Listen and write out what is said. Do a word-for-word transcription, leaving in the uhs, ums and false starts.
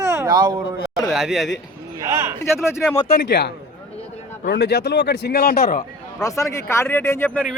Yeah ఊరు? అది అది జతలు వచ్చినాయి మొత్తానికి. రెండు జతలు, ఒకటి సింగిల్ అంటారు. ప్రస్తుతానికి కాడి రేట్ ఏం చెప్పినారు?